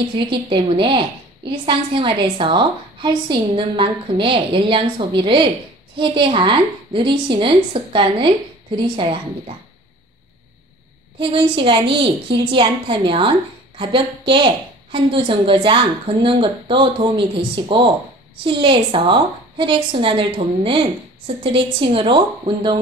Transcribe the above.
들기 때문에 일상생활에서 할 수 있는 만큼의 열량 소비를 최대한 늘리시는 습관을 들이셔야 합니다. 퇴근 시간이 길지 않다면 가볍게 한두 정거장 걷는 것도 도움이 되시고 실내에서 혈액순환을 돕는 스트레칭으로 운동.